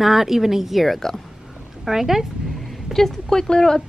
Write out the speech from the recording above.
Not even a year ago. All right, guys, just a quick little